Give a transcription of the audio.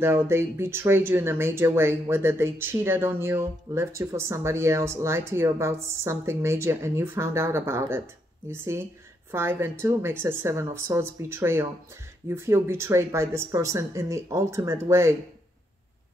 Though they betrayed you in a major way, whether they cheated on you, left you for somebody else, lied to you about something major, and you found out about it. You see, 5 and 2 makes a Seven of Swords, betrayal. You feel betrayed by this person in the ultimate way.